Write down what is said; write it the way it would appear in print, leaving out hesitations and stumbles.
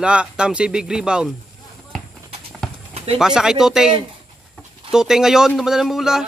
Wala, Tamsi big rebound. Pasa kay Tuting. Tuting ngayon, dumadala ng bola.